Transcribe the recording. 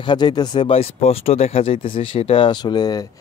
দেখা যাইতেছে বা স্পষ্ট দেখা যাইতেছে সেটা আসলে।